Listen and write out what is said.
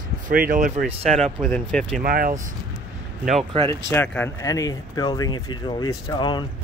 Free delivery setup within 50 miles. No credit check on any building if you do a lease to own.